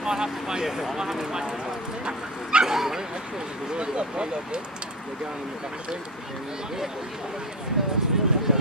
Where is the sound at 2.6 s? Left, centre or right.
Centre.